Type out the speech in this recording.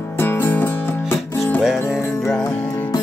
It's wet and dry.